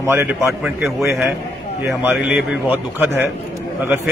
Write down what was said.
हमारे डिपार्टमेंट के हुए हैं, ये हमारे लिए भी बहुत दुखद है, मगर फिर।